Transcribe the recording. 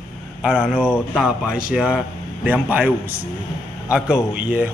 啊，然后大白虾250，啊，阁有伊的。